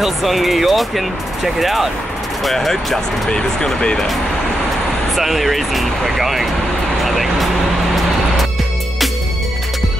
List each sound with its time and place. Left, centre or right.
0.0 s speech: centre
5.1 s speech: centre
7.1 s vehicle: centre